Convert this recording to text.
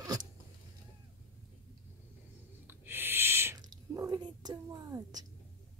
Shh. Moving it too much.